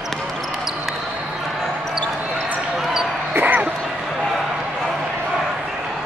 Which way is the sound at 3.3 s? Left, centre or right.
Right.